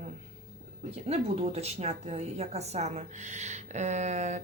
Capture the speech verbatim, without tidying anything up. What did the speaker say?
Не буду уточняти, яка саме. Е,